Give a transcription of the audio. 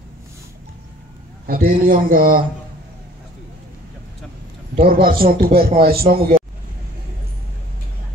Hadien yong ka Dorbar Chnong Tuber Kmai Chnong.